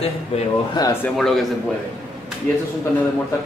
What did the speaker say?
Pero hacemos lo que se puede. Y esto es un torneo de Mortal.